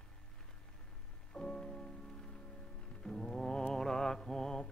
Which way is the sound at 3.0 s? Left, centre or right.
Centre.